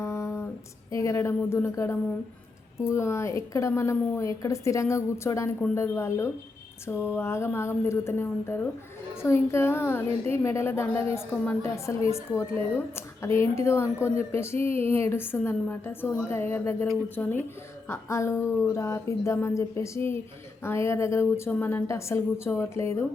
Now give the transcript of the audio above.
ఎగరడము, దునకడము, ఎక్కడ మనము ఎక్కడ స్థిరంగా కూర్చోవడానికి ఉండదు వాళ్ళు. సో ఆగం ఆగం తిరుగుతూనే ఉంటారు. సో ఇంకా అదేంటి మెడలో దండ వేసుకోమంటే అస్సలు వేసుకోవట్లేదు. అదేంటిదో అనుకోని చెప్పేసి ఏడుస్తుంది అనమాట. సో ఇంకా అయ్యగారి దగ్గర కూర్చొని వాళ్ళు రాపిద్దామని చెప్పేసి అయ్యగారి దగ్గర కూర్చోమని అంటే అస్సలు కూర్చోవట్లేదు.